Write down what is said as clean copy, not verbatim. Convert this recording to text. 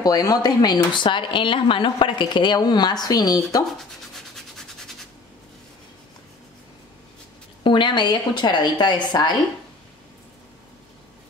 Podemos desmenuzar en las manos para que quede aún más finito. Una media cucharadita de sal.